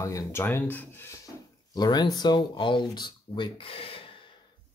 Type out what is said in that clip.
Giant, Lorenzo Oldwick.